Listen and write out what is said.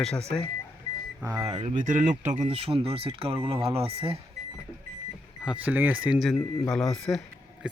আছে। আর ভিতরে লুকটাও কিন্তু সুন্দর, সিট কভারগুলো ভালো আছে, half ceiling AC engine ভালো আছে।